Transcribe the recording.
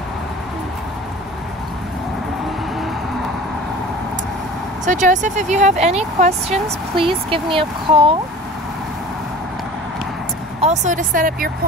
So Joseph, if you have any questions, please give me a call. Also, to set up your